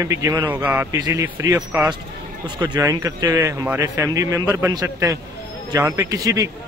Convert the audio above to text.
भी गिवन होगा। आप easily free of cost उसको ज्वाइन करते हुए हमारे फैमिली मेम्बर बन सकते हैं, जहाँ पे किसी भी।